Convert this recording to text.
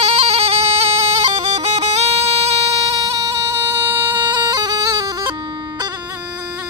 (no speech)